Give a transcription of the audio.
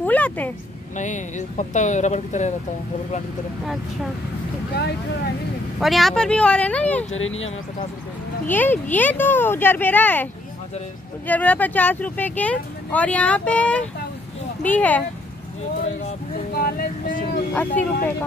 फूल आते हैं? नहीं, ये पत्ता रबड़ की तरह रहता है, रबर प्लांट की तरह। अच्छा, और यहाँ पर भी और है ना ये जेरेनियम है 50 रुपए। ये तो जरबेरा है। हाँ, जरबेरा 50 रुपए के। और यहाँ पे भी है 80 रुपए का।